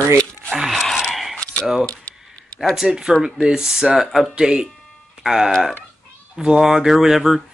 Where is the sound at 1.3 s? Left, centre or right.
Left.